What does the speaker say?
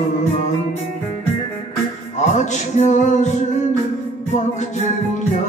Aç gözünü bak dünya.